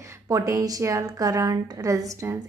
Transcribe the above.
Potential, current, resistance.